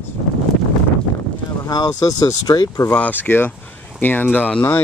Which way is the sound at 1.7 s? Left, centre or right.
Left.